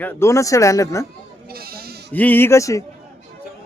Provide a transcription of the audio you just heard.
दोनच शेळ्या आणल्यात ना? ही ही कशी?